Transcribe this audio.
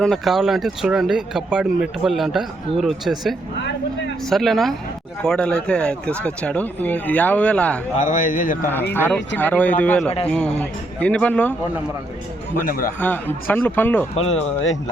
ఏమన్నా కావాలంటే చూడండి, కప్పాడి మిట్టపల్లి అంట ఊరు వచ్చేసి. సర్లేనా, కోడలు అయితే తీసుకొచ్చాడు. 50,000? 65,000 చెప్తాను. 65,000. ఎన్ని పండ్లు? ఫోన్ నెంబరా? పండ్లు. పళ్ళు.